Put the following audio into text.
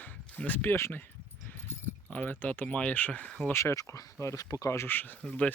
Неспішний. Але тато має ще лошечку, зараз покажу ще.